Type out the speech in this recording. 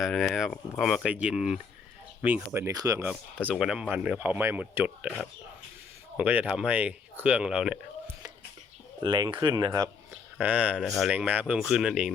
นะครับเข้ามาก็เย็น วิ่งเข้าไปในเครื่องครับผสมกับน้ำมันเผาไหม้หมดจดนะครับ มันก็จะทำให้เครื่องเราเนี่ย แรงขึ้นนะครับ นะครับแรงม้าเพิ่มขึ้นนั่นเอง